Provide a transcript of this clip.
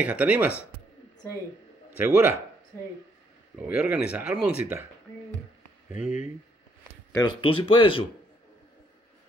Hija, ¿te animas? Sí. ¿Segura? Sí. Lo voy a organizar, Monsita. Sí. Sí. Pero tú sí puedes, Su.